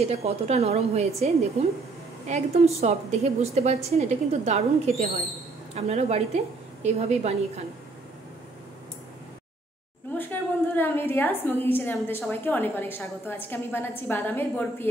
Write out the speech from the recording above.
এটা কতটা নরম হয়েছে দেখুন, একদম সফট, দেখে বুঝতে পারছেন। এটা কিন্তু দারুণ খেতে হয়, আপনারাও বাড়িতে এইভাবেই বানিয়ে খান। নমস্কার বন্ধুরা, আমি রিয়া, স্মোকি কিচেনে আমাদের সবাইকে অনেক অনেক স্বাগত। আজকে আমি বানাচ্ছি বাদামের বরফি।